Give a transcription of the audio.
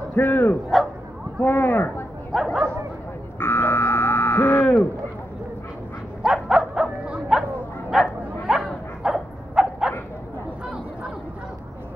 2, 4, 2.